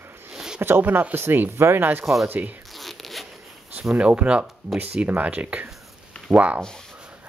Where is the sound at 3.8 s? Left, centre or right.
Right.